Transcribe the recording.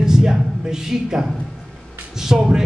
Mexica sobre